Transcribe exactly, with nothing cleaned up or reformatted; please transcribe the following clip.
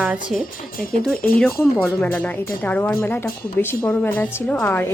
আছে, কিন্তু এইরকম বড় মেলা না, এটা দারোয়ার মেলা, এটা খুব বেশি বড় মেলা ছিল। আর।